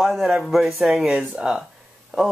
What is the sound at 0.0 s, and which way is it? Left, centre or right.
Speech, centre.